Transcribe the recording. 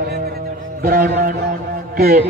Ground के।